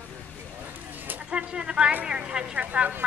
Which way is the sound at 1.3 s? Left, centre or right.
Centre.